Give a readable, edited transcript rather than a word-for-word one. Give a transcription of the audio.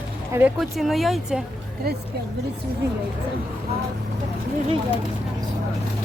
А в яку ціну яйця? 35, беріть свіжі яйця. Свіжі яйця.